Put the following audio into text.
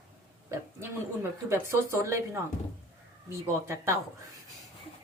แบบยังอุ่นๆแบบคือแบบสดๆเลยพี่น้อง บีบออกจากเตา